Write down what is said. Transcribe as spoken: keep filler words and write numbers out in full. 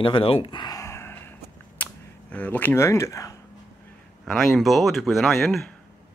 You never know. Uh, looking round, an iron board with an iron.